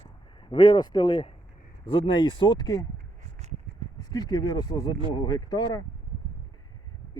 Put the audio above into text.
Виростили з однієї сотки, скільки виросло з одного гектара.